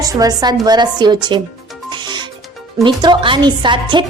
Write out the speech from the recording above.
વરસાદ વરસ્યો છે. મિત્રો, આની સાથે.